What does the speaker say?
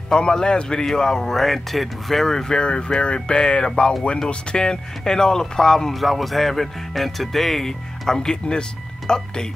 On my last video, I ranted very, very, very bad about Windows 10 and all the problems I was having. And today, I'm getting this update.